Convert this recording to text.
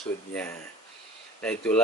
Maksudnya. Nah, itulah.